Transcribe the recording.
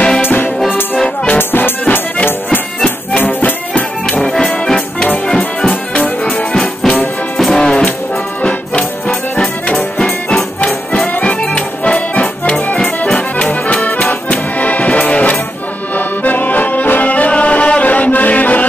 (no speech)